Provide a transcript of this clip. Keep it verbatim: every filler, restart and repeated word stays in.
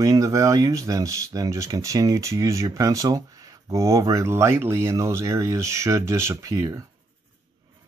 The values, then, then just continue to use your pencil. Go over it lightly and those areas should disappear.